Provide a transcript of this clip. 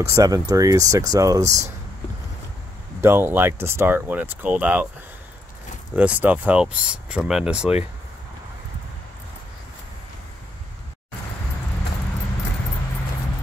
7.3s, 6.0s don't like to start when it's cold out. This stuff helps tremendously.